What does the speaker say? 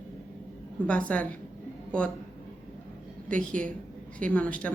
বাঁচার পথ দেখিয়ে সেই মানুষটা।